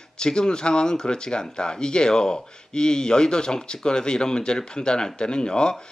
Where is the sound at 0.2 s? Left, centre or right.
Left.